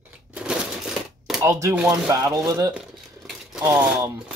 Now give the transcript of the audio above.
I'll do one battle with it.